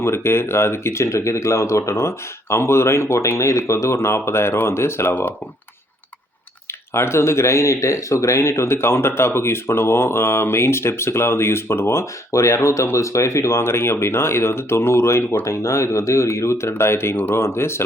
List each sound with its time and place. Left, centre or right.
0.0 s speech: left
6.9 s speech: left